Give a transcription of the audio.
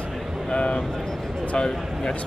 So, you know, this